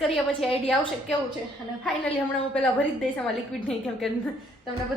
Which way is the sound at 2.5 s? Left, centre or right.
Centre.